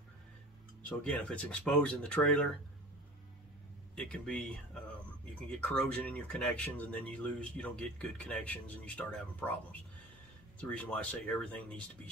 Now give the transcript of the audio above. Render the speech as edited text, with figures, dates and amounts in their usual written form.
So again, if it's exposed in the trailer, it can be, you can get corrosion in your connections, and then you don't get good connections and you start having problems. It's the reason why I say everything needs to be